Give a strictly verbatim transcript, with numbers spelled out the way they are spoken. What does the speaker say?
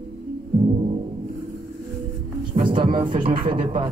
Je baisse ta meuf et je me fais des pattes.